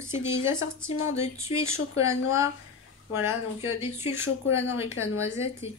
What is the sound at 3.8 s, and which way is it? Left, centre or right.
Speech, centre.